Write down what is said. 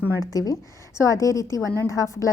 ಮಾಡ್ತೀವಿ. ಸೊ ಅದೇ ರೀತಿ 1.5 ಗ್ಲಾಸ್.